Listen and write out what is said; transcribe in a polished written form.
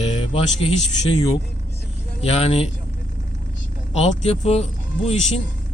Başka hiçbir şey yok. Yani altyapı bu işin.